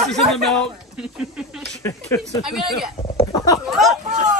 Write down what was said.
Is in the milk. I'm gonna get.